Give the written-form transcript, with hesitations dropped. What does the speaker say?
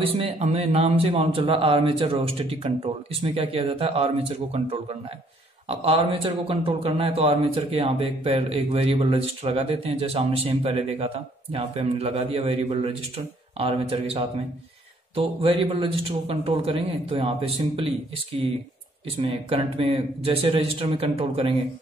इसमें हमें नाम से मालूम चल रहा है armature rheostatic control. इसमें क्या किया जाता है, आर्मेचर को कंट्रोल करना है। अब आर्मेचर को कंट्रोल करना है तो आर्मेचर के यहाँ पे एक वेरिएबल रजिस्टर लगा देते हैं, जैसा हमने सेम पहले देखा था, यहाँ पे हमने लगा दिया variable register armature के साथ में। तो वेरिएबल रजिस्टर को कंट्रोल करेंगे तो यहाँ पे सिंपली इसमें करंट में जैसे रजिस्टर में कंट्रोल करेंगे।